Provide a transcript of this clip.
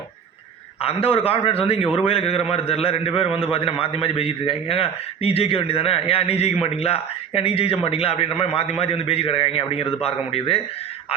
அந்த ஒரு கான்ஃபிடன்ஸ் வந்து இங்கே ஒரு வகையில் இருக்கிற மாதிரி தெரியல. ரெண்டு பேரும் வந்து பார்த்தீங்கன்னா மாற்றி மாற்றி பேசிகிட்டு இருக்காங்க. ஏங்க நீ ஜெயிக்க வேண்டியதானே, ஏன் நீ ஜெயிக்க மாட்டீங்களா, ஏன் நீ ஜெயிக்க மாட்டீங்களா அப்படின்ற மாதிரி மாற்றி மாற்றி வந்து பேசிட்டு கிடக்காங்க அப்படிங்கிறது பார்க்க முடியுது.